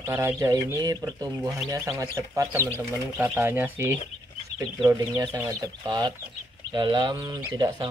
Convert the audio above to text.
Karaja ini pertumbuhannya sangat cepat teman-teman, katanya sih speed broodingnya sangat cepat, dalam tidak